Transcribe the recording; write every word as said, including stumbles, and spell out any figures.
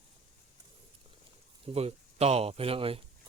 เบิ่งต่อพี่น้องเอ้ย.